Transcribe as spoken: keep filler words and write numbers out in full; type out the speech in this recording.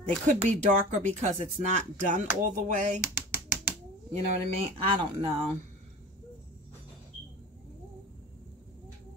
They could be darker because it's not done all the way. You know what I mean? I don't know.